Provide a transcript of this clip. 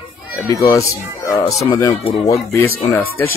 Because some of them go to work based on their sketches.